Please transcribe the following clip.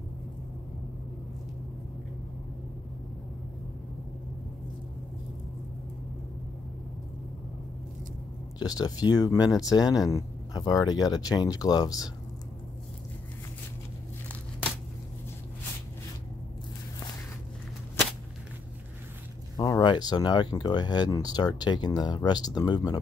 Just a few minutes in and I've already got to change gloves. Alright, so now I can go ahead and start taking the rest of the movement